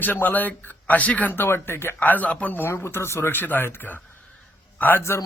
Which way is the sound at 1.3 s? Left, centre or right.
Left.